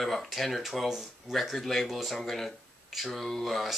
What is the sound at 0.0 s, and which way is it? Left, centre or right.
Speech, centre.